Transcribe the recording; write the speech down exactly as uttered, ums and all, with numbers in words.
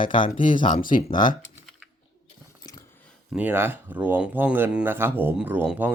ายการที่ สามสิบ นะ นี่นะหลวงพ่อเงินนะครับผมหลวงพ่อ